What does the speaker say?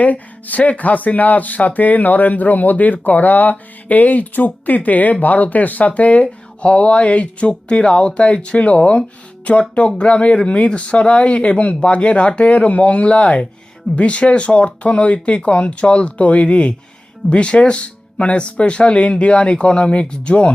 শেখ হাসিনার সাথে নরেন্দ্র মোদীর করা এই চুক্তিতে, ভারতের সাথে হওয়া এই চুক্তির আওতায় ছিল চট্টগ্রামের মীরসরাই এবং বাগেরহাটের মংলায় বিশেষ অর্থনৈতিক অঞ্চল তৈরি, বিশেষ মানে special Indian economic zone.